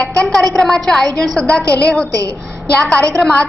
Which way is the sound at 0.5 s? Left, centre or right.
Centre.